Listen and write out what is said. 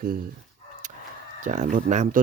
คือจะรดน้ำต้น